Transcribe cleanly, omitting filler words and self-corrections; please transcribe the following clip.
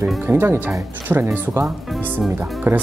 굉장히 잘 추출해낼 수가 있습니다. 그래서